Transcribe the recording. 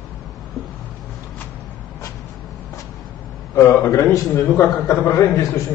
Ограниченные, ну как отображение действует очень.